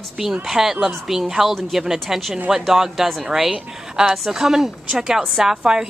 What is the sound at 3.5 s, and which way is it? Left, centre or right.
Speech, centre.